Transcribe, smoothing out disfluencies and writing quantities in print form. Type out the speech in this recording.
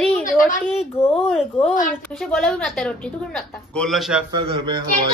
रोटी गोल गोल। वैसे गोला भी बनाता है रोटी, तू क्यों बनाता? गोला शेफ है घर में।